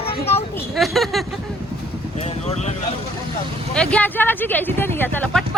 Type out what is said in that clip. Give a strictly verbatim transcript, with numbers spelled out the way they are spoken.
गावठी. ए, घ्या, ज्याला जी घ्यायची त्यांनी घ्या. चला पटपट.